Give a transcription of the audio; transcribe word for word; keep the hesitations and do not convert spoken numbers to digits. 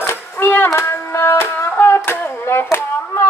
Mia mamma.